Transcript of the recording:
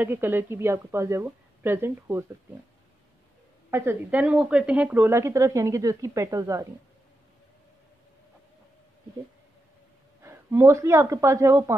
के कलर की भी आपके पास जो है वो प्रेजेंट हो सकती हैं। अच्छा जी, then move करते हैं कोरोला की तरफ, यानी कि जो इसकी पेटल्स आ रही हैं, ठीक है। मोस्टली आपके पास जो है वो